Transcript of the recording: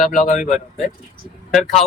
Blog आम्ही बनवतोय. तर खाऊ.